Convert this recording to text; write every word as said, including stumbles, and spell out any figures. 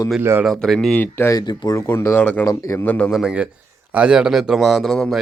ഒന്നുമില്ലാതെ അത്രയും നീറ്റായിട്ട് ഇപ്പോഴും കൊണ്ട് നടക്കണം എന്നുണ്ടെന്നുണ്ടെങ്കിൽ ആ ചേട്ടൻ എത്രമാത്രം നന്നായി.